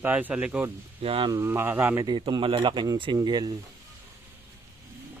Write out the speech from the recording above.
Tayo sa likod. Yan, marami dito malalaking single.